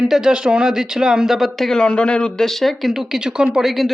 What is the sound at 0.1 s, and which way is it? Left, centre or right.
Speech, centre.